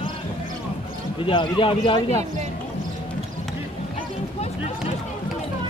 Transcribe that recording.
Bir daha, bir daha, bir daha, bir daha. Hadi koş koş koş.